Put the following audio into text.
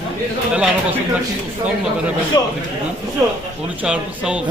El arabasındaki ustamla beraber geldik bugün. Onu çağırdık, sağ olsun.